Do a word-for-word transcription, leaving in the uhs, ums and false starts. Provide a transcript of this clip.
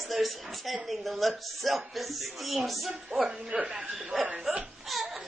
Those attending the low self-esteem support group.